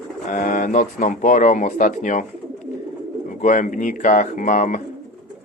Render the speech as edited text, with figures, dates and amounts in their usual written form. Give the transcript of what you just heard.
Nocną porą. Ostatnio w gołębnikach mam.